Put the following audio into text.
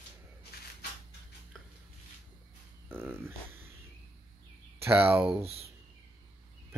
Towels.